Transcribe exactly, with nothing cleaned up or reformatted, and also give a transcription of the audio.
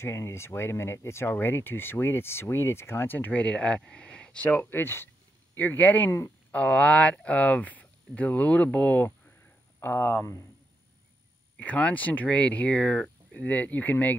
And you just, wait a minute, it's already too sweet. It's sweet, it's concentrated. Uh, so it's, you're getting a lot of dilutable um, concentrate here that you can make.